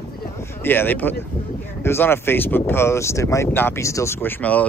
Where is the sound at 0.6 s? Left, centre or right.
Centre.